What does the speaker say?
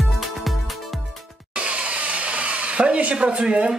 Fajnie się pracuje.